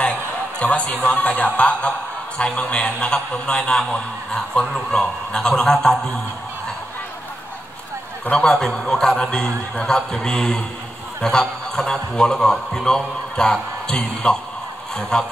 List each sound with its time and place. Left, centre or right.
0.0 s a sound: centre
1.0 s a man's voice: centre
8.3 s a man's voice: centre